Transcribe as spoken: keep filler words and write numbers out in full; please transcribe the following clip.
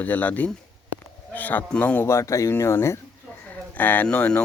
উপজেলাধীন সাত নং উবাহাটা ইউনিয়নের নয় নং।